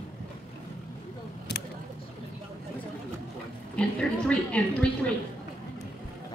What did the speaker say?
And 33 and 3 3.